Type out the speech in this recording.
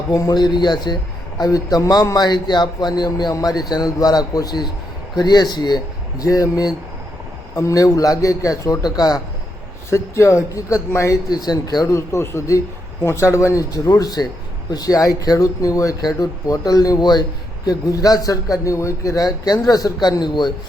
લાભો મળી રહ્યા છે. આવી તમામ માહિતી આપવાની અમે અમારી ચેનલ દ્વારા કોશિશ કરીએ છીએ. જે અમને એવું લાગે કે આ 100% સત્ય હકીકત માહિતી છે અને ખેડૂતો સુધી પહોંચાડવાની જરૂર છે. પછી આ ખેડૂતની હોય, ખેડૂત પોર્ટલની હોય કે ગુજરાત સરકારની હોય કે કેન્દ્ર સરકારની હોય.